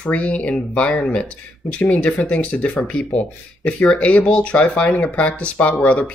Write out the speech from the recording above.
Environment, which can mean different things to different people. If you're able, try finding a practice spot where other